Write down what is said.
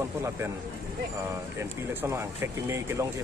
Ponpo lapen MP election along angthek keme kelongji.